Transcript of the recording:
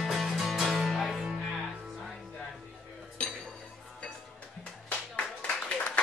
Not exactly sure.